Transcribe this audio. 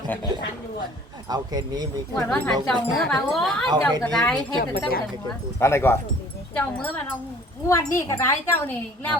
เอาแค่นี้มี งวดว่าหาเจ้ามือมาโอ้ยเจ้าก็ได้เฮ็ดแต่เจ้าหัว อะไรก่อน เจ้ามือมันเอางวดนี้ก็ได้เจ้านี่แล้ว